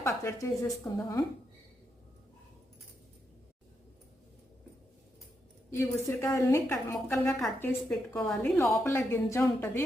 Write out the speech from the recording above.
పచ్చడి చేసేసుకుందాము. ఈ ఉసిరికాయల్ని ముక్కలుగా కట్ చేసి పెట్టుకోవాలి. లోపల గింజ ఉంటుంది.